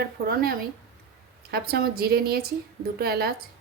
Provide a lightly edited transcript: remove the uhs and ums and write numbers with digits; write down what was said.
ফোড়নে আমি হাফ চামচ জিরে নিয়েছি, দুটো এলাচ।